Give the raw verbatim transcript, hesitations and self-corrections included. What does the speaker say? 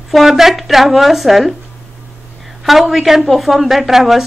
For that traversal, how we can perform that traversal?